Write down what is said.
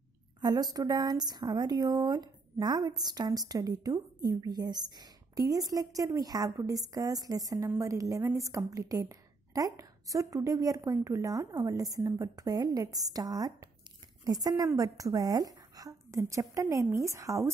Hello students, how are you all? Now it's time study to EVS. Previous lecture we have to discuss lesson number 11 is completed, right? So today we are going to learn our lesson number 12. Let's start. Lesson number 12, the chapter name is How